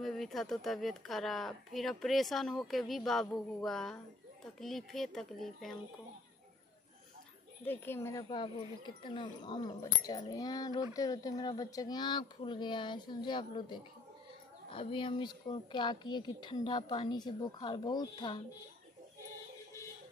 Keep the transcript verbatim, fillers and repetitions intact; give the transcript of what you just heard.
में भी था तो तबीयत खराब, फिर ऑपरेशन होके भी बाबू हुआ। तकलीफ़ ही तकलीफ़ है हमको। देखिए मेरा बाबू भी कितना मामा बच्चा रहे हैं, रोते रोते मेरा बच्चा की आँख फूल गया है, समझे आप लोग। देखिए अभी हम इसको क्या किए कि ठंडा पानी से बुखार बहुत था।